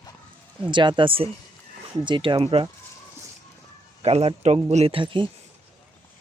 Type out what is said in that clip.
জাত আছে যেটা আমরা কালার টক বলে থাকি।